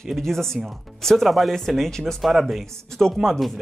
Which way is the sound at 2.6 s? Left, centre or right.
Centre.